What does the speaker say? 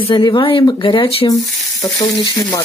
Заливаем горячим подсолнечным маслом.